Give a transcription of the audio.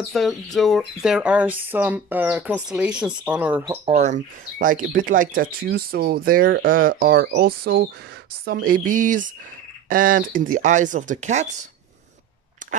There are some constellations on her arm, like a bit like tattoos. So there are also some ABs, and in the eyes of the cat.